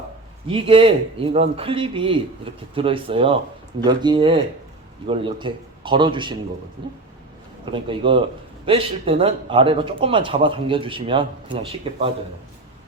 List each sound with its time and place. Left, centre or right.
0.4 s a man's voice: right
7.6 s a man's voice: centre